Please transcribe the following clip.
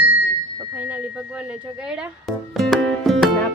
તો ફાઇનલી ભગવાનને જગાડ્યા.